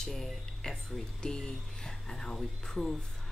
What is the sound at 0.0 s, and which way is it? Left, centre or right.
Speech, centre.